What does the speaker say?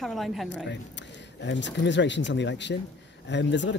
Caroline Henry. Right. So commiserations on the election. There's a lot of